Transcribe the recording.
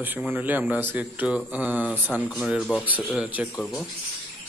দর্শক মণ্ডলী, আমরা আজকে একটু সানকনুরের বক্স চেক করব।